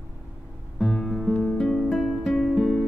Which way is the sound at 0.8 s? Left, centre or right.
Centre.